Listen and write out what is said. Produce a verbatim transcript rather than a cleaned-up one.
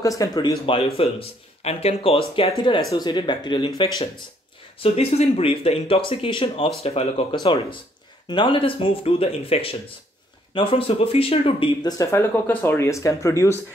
Can produce biofilms and can cause catheter-associated bacterial infections. So this is in brief the intoxication of Staphylococcus aureus. Now let us move to the infections. Now from superficial to deep, the Staphylococcus aureus can produce